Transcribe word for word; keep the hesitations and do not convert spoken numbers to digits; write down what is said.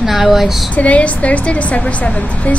Niwais. Today is Thursday, December seventh. Please